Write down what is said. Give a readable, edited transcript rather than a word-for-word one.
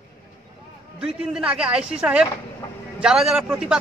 2-3 দিন আগে আইসি সাহেব যারা যারা প্রতিবাদ।